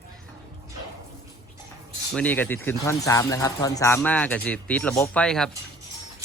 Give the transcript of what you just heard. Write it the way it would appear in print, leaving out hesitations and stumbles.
เมื่อนี้ก็ติดขึ้นท่อน3แล้วครับท่อน3มาก็สิติดระบบไฟครับ